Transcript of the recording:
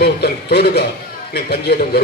ప్రభుత్వానికి తోడుగా మేము పనిచేయడం జరుగుతుంది.